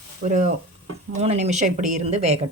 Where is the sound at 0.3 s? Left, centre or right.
Right.